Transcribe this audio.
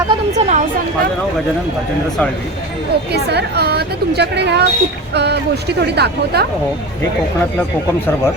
काका, तुमचं नाव सांगता? माझं नाव गजानन भालचंद्र साळवी. ओके सर, तर तुमच्याकडे ह्या गोष्टी थोडी दाखवता? हो, हे कोकणातलं कोकम सरबत.